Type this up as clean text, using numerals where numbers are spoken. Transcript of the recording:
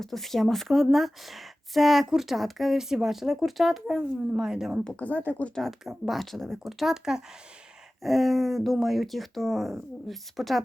Просто схема складна. Це курчатка. Ви всі бачили курчатка. Не маю де вам показати курчатка. Бачили ви курчатка. Думаю, ті, хто спочатку.